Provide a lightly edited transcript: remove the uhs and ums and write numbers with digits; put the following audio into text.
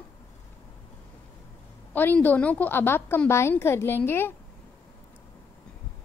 और इन दोनों को अब आप कंबाइन कर लेंगे।